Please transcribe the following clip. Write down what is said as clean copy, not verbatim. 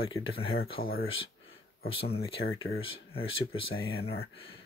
Like your different hair colors of some of the characters, or Super Saiyan, or